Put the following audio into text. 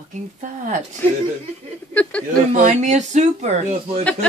Fucking fat. Remind me of Super.